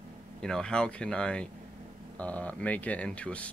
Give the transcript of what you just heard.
You know, how can I make it into a